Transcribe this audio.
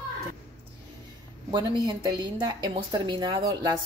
Bueno, mi gente linda, hemos terminado las